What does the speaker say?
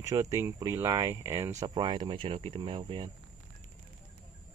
Interesting, please like and subscribe to my channel Kitten Mail VN.